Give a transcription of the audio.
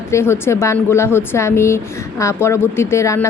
হচ্ছে বানগুলা হচ্ছে আমি পরবর্তীতে রান্না।